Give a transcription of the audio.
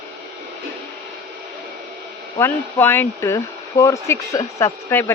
1.46 subscriber.